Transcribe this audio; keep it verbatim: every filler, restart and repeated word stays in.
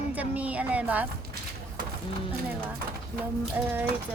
จะมีอะไรแบบ อะไรวะ ลมเอยจะ